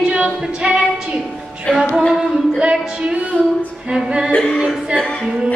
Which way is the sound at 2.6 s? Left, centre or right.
Right.